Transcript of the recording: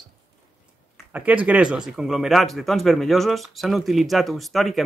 Aquests gresos i conglomerats de tons vermellosos s'han utilitzat històricament.